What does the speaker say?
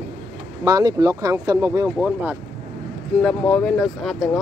បាទនេះប្លុកខាងសិនរបស់វាបងប្អូនបាទធ្នឹមរបស់វានៅស្អាតទាំងអស់។